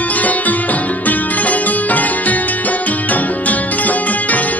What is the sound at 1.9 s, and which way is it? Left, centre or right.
Music, left.